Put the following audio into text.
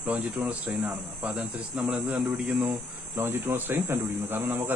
Longitudinal strain ആണെന്ന്. അപ്പൊ അതനുസരിച്ച് നമ്മൾ എന്ത് കണ്ടുപിടിക്കുന്നു? ലോഞ്ചിറ്റ്യൂഡിനൽ സ്ട്രെയിൻ കണ്ടുപിടിക്കുന്നു. കാരണം നമുക്ക്